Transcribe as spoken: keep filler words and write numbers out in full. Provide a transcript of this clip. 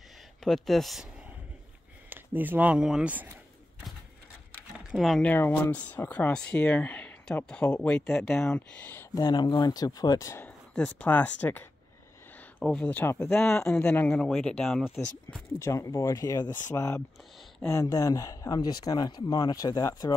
Put this, these long ones, long narrow ones across here to help to hold, weight that down. Then I'm going to put this plastic over the top of that, and then I'm gonna weight it down with this junk board here, the slab. And then I'm just gonna monitor that throughout.